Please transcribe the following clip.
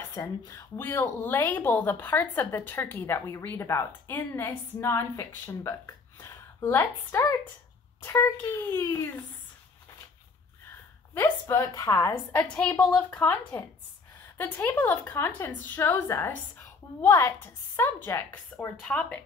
Lesson, we'll label the parts of the turkey that we read about in this nonfiction book. Let's start. Turkeys. This book has a table of contents. The table of contents shows us what subjects or topics.